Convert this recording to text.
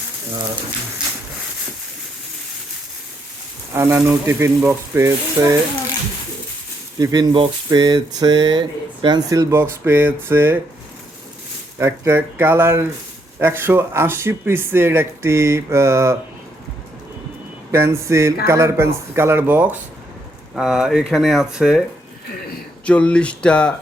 আনানু tiffin box পেয়েছে, tiffin box পেয়েছে, pencil box পেয়েছে, একটা কালার 180 পিসের একটি pencil colour box. এখানে আছে 40টা।